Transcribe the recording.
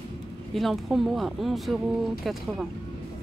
Il est en promo à 11,80 €.